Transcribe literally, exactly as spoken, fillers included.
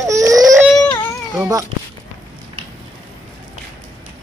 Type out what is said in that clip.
Go back.